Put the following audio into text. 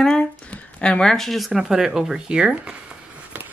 And we're actually just gonna put it over here.